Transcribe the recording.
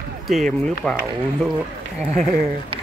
เกมหรือเปล่าไม่รู้